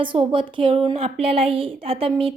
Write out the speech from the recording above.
सोबत खेळून आपल्यालाही आता मी.